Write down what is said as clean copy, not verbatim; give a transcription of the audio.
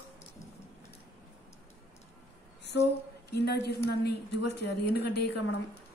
so ఇందాక చేసిన దాన్ని రివర్స్ చేయాలి, ఎందుకంటే ఇక్కడ మనం